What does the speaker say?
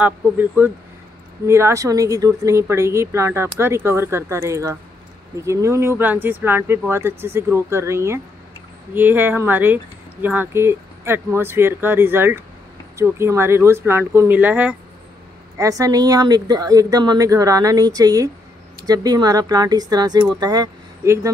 आपको बिल्कुल निराश होने की ज़रूरत नहीं पड़ेगी, प्लांट आपका रिकवर करता रहेगा। देखिए new new branches plant पे बहुत अच्छे से ग्रो कर रही हैं। ये है हमारे यहाँ के एटमॉस्फेयर का रिज़ल्ट जो कि हमारे रोज़ प्लांट को मिला है। ऐसा नहीं है हम एकदम हमें घबराना नहीं चाहिए। जब भी हमारा प्लांट इस तरह से होता है एकदम।